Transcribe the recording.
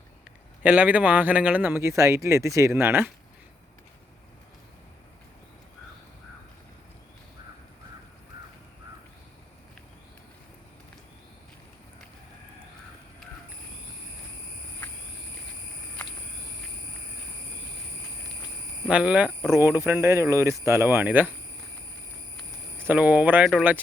എല്ലാവിധ വാഹനങ്ങളും നമുക്ക് ഈ സൈറ്റിൽ എത്തിച്ചേരുന്നതാണ്. നല്ല റോഡ് ഫ്രണ്ടേജ് ഉള്ള ഒരു സ്ഥലമാണിത്. സ്ഥലം ഓവറായിട്ടുള്ള